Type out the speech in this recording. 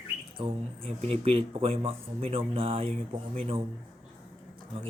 Kung yung pinipilit po kayo uminom na ayaw nyo pong uminom.